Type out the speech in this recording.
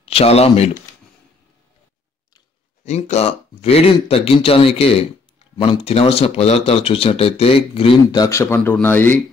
చాలా మేలు. ఇంకా వేడిని తగ్గించడానికే మనం తినవలసిన పదార్థాలు చూసినట్టయితే గ్రీన్ ద్రాక్ష పండ్లు ఉన్నాయి.